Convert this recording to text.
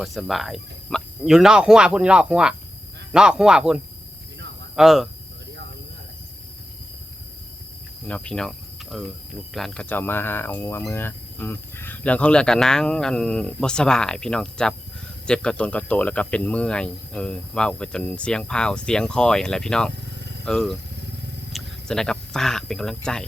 บ่สบาย มา อยู่นอกฮั้วพุ้น นอกฮั้ว นอกฮั้วพุ้น เออ เนาะพี่น้อง เออ ลูกหลานเขาเจ้ามาหาเอางัวเมือ เรื่องของเรื่องกะนางอันบ่สบายพี่น้อง จับเจ็บกระตนกระโตแล้วก็เป็นเมื่อย เออ เว้าไปจนเสียงพาวเสียงค่อยหั้นแหละพี่น้อง เออ ฉะนั้นก็ฝากเป็นกำลังใจ